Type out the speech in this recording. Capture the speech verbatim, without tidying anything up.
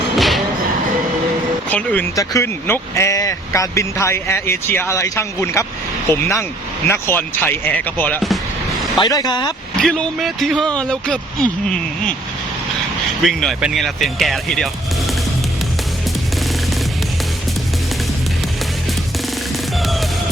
คนอื่นจะขึ้นนกแอร์การบินไทยแอร์เอเชียอะไรช่างคุณครับ ผมนั่งนครชัยแอร์ก็พอแล้ว ไปด้วยครับ กิโลเมตรที่ ห้า แล้วครับอื้อหือ วิ่งเหนื่อยเป็นไงล่ะเสียงแก่ทีเดียว